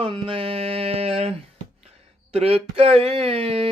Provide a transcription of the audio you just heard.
തൃക്കൈ.